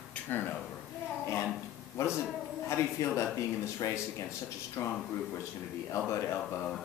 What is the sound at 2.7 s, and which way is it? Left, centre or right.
A man's voice, left.